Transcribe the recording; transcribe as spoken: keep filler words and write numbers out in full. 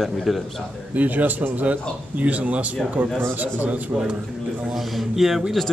And we did it. So. The adjustment, was that using less full court press? Because that's where they were getting a lot of them. Yeah, we just